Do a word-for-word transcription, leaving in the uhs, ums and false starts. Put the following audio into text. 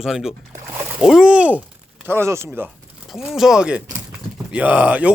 도사님도 어유 잘하셨습니다. 풍성하게. 야, 요.